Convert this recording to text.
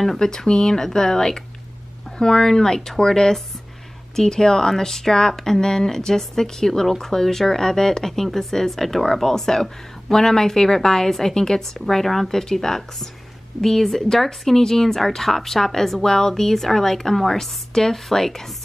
Between the like horn, like tortoise detail on the strap, and then just the cute little closure of it. I think this is adorable. So one of my favorite buys. I think it's right around 50 bucks. These dark skinny jeans are Topshop as well. These are like a more stiff, like